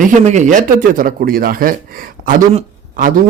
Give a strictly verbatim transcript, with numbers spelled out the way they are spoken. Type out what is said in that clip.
மிக மிக ஏற்றத்தை தரக்கூடியதாக, அதுவும் அதுவும்.